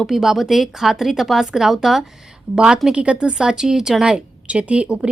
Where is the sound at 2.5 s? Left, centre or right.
Right.